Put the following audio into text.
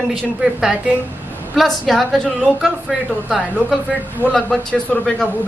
Condition पे packing, plus यहाँ का जो लोकल फ्रेट होता है, लोकल फ्रेट वो लगभग 600 रुपये का वो।